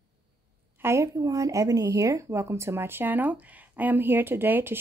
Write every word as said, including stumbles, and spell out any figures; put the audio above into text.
Hi everyone, Ebony here. Welcome to my channel. I am here today to